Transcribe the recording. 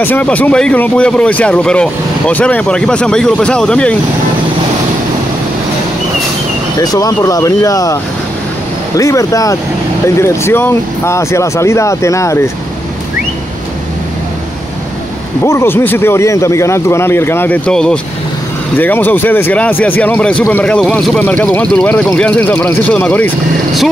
Se me pasó un vehículo, no pude aprovecharlo, pero observen, por aquí pasan vehículos pesados también. Eso van por la avenida Libertad en dirección hacia la salida a Tenares. Burgos Music te orienta, mi canal, tu canal y el canal de todos. Llegamos a ustedes gracias y a nombre del Supermercado Juan, Supermercado Juan, tu lugar de confianza en San Francisco de Macorís.